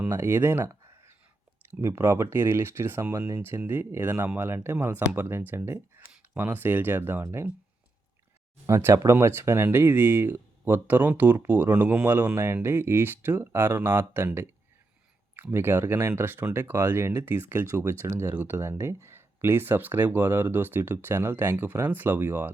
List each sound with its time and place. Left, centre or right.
0.0 s a sound: right
1.8 s speech: right
8.6 s speech: right